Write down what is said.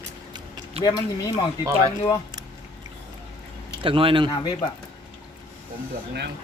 เว็บมันจะมีหมองติดต่อมันอยู่ จักหน่อยหนึง หน้าเว็บอ่ะ ผมเบือกน้ำ